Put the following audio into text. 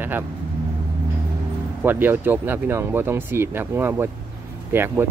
นะครับ ขวดเดียวจบนะครับพี่น้อง บ่ต้องฉีดนะครับ งัวบ่แตกบ่